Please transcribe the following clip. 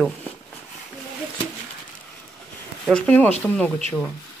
Я уж поняла, что много чего.